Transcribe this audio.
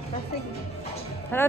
Hello.